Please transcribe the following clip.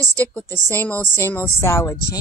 Stick with the same old, same old salad.